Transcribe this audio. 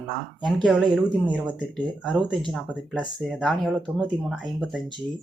என்கேவில் 7328, 6540 plus, தானியாவில் 9355.